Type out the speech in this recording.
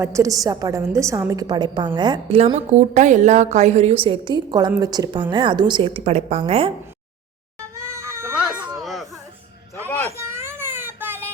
பச்சரிசி சாப்பாடை வந்து சாமிக்கு படைப்பாங்க. இல்லாமல் கூட்டாக எல்லா காய்கறியும் சேர்த்து குழம்பு வச்சுருப்பாங்க, அதுவும் சேர்த்து படைப்பாங்க.